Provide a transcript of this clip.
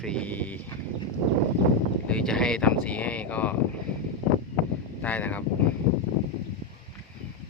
ฟรี หรือจะให้ทำสีให้ก็ได้นะครับ